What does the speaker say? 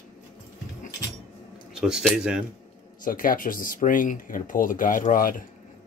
So it stays in. So it captures the spring. You're going to pull the guide rod.